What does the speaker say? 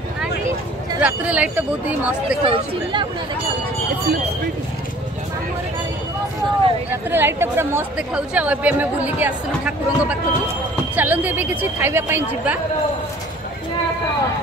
ରାତିରେ ଲାଇଟ୍ଟା ବହୁତ ହି ମସ୍ତ ଦେଖାଯାଉଛି। It's looks pretty. ରାତିରେ ଲାଇଟ୍ଟା ପୁରା ମସ୍ତ ଦେଖାଯାଉଛି। ଆଉ ଏବେ ଆମେ ବୁଲିକି ଆସିଲୁ ଠାକୁରଙ୍କ ପାଖରୁ। ଚାଲନ୍ତୁ, ଏବେ କିଛି ଖାଇବା ପାଇଁ ଯିବା।